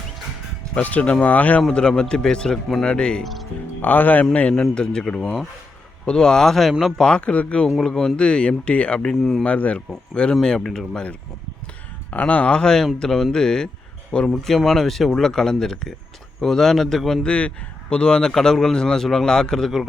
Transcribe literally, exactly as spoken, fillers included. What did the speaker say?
First நம்ம ஆகாய முத்ரா பற்றி பேசுகிறதுக்கு முன்னாடி ஆகாயம்னா என்னென்னு தெரிஞ்சுக்கிடுவோம். பொதுவாக ஆகாயம்னா பார்க்குறதுக்கு உங்களுக்கு வந்து எம்டி அப்படின்னு மாதிரி தான் இருக்கும், வெறுமை அப்படின்ற மாதிரி இருக்கும். ஆனால் ஆகாயத்தில் வந்து ஒரு முக்கியமான விஷயம் உள்ளே கலந்துருக்கு. இப்போ உதாரணத்துக்கு வந்து பொதுவாக அந்த கடவுள்கள்னு எல்லாம் சொல்லுவாங்களா, ஆக்கிறதுக்கு ஒரு.